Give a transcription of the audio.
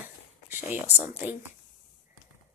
Show y'all something.